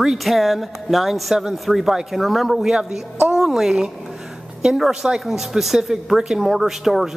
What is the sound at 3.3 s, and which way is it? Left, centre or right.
A woman's voice, centre.